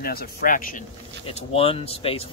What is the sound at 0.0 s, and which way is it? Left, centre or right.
Speech, left.